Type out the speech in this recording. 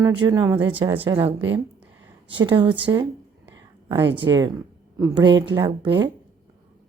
জন্য আমাদের যা যা লাগবে সেটা হচ্ছে এই যে ব্রেড লাগবে।